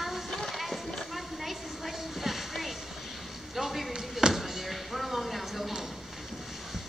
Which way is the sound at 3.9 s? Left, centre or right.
Centre.